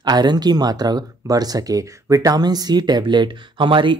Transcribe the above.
Iron की मात्रा बढ़ सके। Vitamin C tablet हमारी